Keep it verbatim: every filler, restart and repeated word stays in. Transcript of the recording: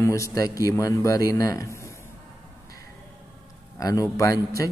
Mustaqiman barina anu panceg.